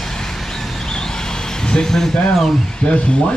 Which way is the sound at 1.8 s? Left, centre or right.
Centre.